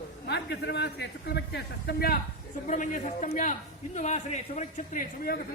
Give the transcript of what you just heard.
మార్గశిరమాసే శుక్లపక్షే షష్టమ్యా Subrahmanya షష్టమ్యా ఇందువాసరే శుభనక్షత్రే శుభయోగ.